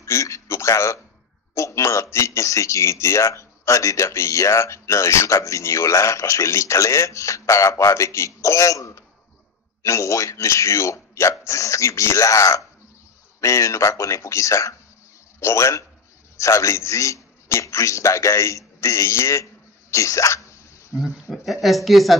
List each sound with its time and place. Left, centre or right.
0.0 s a sound: left
1.5 s a man's voice: left
21.0 s speech: centre